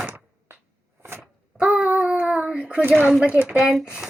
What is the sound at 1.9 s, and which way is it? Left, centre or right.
Child singing, right.